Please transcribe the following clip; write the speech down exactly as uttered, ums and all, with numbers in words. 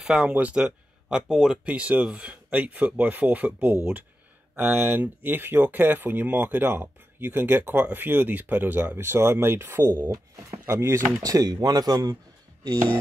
Found was that I bought a piece of eight foot by four foot board, and if you're careful and you mark it up, you can get quite a few of these petals out of it. So I made four. I'm using two. One of them is